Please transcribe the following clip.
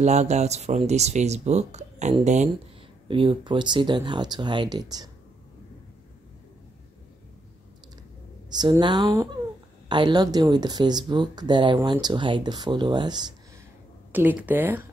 Log out from this Facebook and then we will proceed on how to hide it. So now I logged in with the Facebook that I want to hide the followers. Click there.